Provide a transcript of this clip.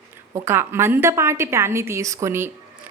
ఒక మందపాటి ప్యాన్ని తీసుకొని.